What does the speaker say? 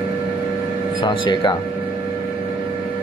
双斜杠。